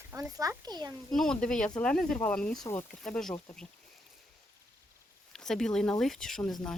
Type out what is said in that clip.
А вони сладкі, я надіюсь? Ну, диви, я зелене зірвала, мені солодке, в тебе жовте вже. Це білий налив чи що, не знаю.